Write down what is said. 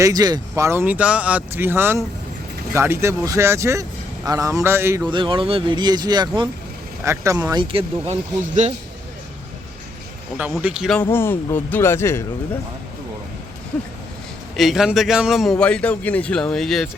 এই যে পারমিতা আর ত্রিহান গাড়িতে বসে আছে, আর আমরা এই রোদে গরমে বেরিয়েছি এখন একটা মাইকের দোকান খুঁজতে। মোটামুটি কীরকম রোদ্দুর আছে রবিদা? এইখান থেকে আমরা মোবাইলটাও কিনেছিলাম, এই যে।